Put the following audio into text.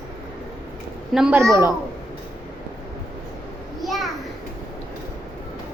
Number બોલો. યા.